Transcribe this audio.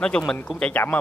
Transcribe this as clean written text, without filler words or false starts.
Nói chung mình cũng chạy chậm mà.